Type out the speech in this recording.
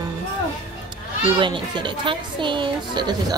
We went into the taxi. So this is